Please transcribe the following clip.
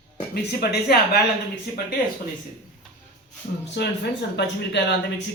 Mixie పట్టేసి ఆ బ్యాళ్ళు అంతా మిక్సీ పట్టి వేసుకునేసి. చూడండి ఫ్రెండ్స్, అది పచ్చిమిరకాయలు అంతా మిక్సీ.